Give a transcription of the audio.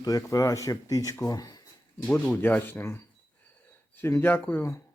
То як вирощує птичку, буду вдячним. Всім дякую.